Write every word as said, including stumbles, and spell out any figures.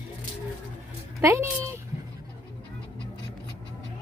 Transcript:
Tiny!